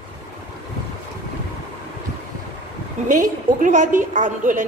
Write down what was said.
में उग्रवादी आंदोलन।